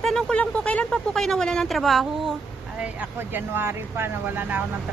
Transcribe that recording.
Tanong ko lang po, kailan pa po kayo nawala ng trabaho? Ay, ako January pa, nawala na ako ng